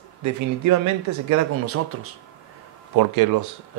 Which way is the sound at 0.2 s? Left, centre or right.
Right.